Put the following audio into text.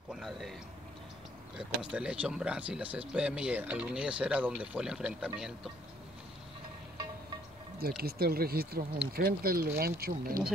Con la de Constellation Brands y las SPM, y al unirse era donde fue el enfrentamiento. Y aquí está el registro, enfrente del rancho Mena.